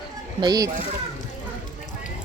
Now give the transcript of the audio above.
बाई.